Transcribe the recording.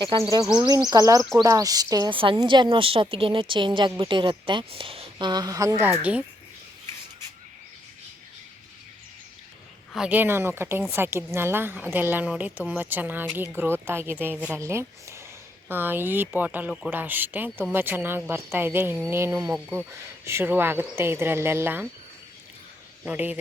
ಯಾಕಂದರೆ ಹೂವಿನ ಕಲರ್ ಕೂಡ ಅಷ್ಟೇ ಸಂಜೆ ಅನ್ನೋಷ್ಟೊತ್ತಿಗೆ ಚೇಂಜ್ ಆಗಿಬಿಟ್ಟಿರುತ್ತೆ. ಹಾಗಾಗಿ ಹಾಗೆ ನಾನು ಕಟಿಂಗ್ಸ್ ಹಾಕಿದ್ನಲ್ಲ, ಅದೆಲ್ಲ ನೋಡಿ ತುಂಬ ಚೆನ್ನಾಗಿ ಗ್ರೋತ್ ಆಗಿದೆ ಇದರಲ್ಲಿ. ಈ ಪಾಟಲ್ಲೂ ಕೂಡ ಅಷ್ಟೇ ತುಂಬ ಚೆನ್ನಾಗಿ ಬರ್ತಾ ಇದೆ. ಇನ್ನೇನು ಮೊಗ್ಗು ಶುರುವಾಗುತ್ತೆ ಇದರಲ್ಲೆಲ್ಲ ನೋಡಿ.